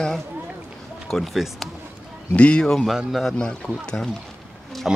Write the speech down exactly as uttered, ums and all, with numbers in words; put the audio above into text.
Confess. Ndiyo maana nakutambua.